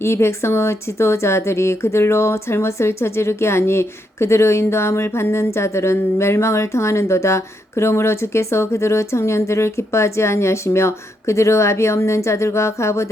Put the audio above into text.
이 백성의 지도자들이 그들로 잘못을 저지르게 하니 그들의 인도함을 받는 자들은 멸망을 당하는도다. 그러므로 주께서 그들의 청년들을 기뻐하지 아니하시며 그들의 아비 없는 자들과 과부들.